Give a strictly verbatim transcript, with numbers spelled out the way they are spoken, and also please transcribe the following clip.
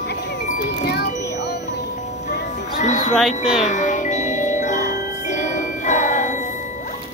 I'm trying to see Nelby only. She's right there.